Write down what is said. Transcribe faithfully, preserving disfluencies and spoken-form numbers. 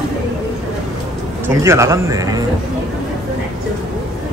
전기가 나갔네.